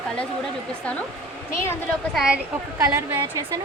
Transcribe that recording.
Colours కూడా చూపిస్తాను. నేను అందులో ఒక శారీ, ఒక కలర్ వేర్ చేశాను.